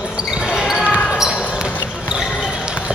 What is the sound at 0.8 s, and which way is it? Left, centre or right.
Basketball bounce, left.